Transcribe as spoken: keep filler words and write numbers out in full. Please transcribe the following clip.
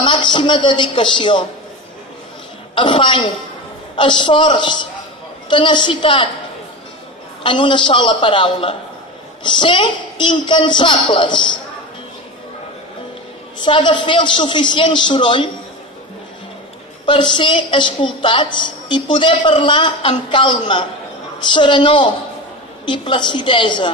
Màxima dedicació, afany, esforç, tenacitat, en una sola paraula. Ser incansables. S'ha de fer el suficient soroll per ser escoltats i poder parlar amb calma, serenor i placidesa.